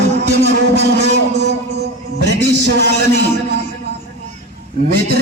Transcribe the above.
ఉద్యమ రూపంలో బ్రిటిష్ వాళ్ళని.